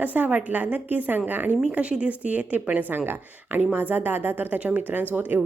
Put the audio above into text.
कसा वाटला नक्की सांगा आणि मी कशी दिसतीये ते पण सांगा. आणि माझा दादा तर त्याच्या मित्रांसोबत एवढी.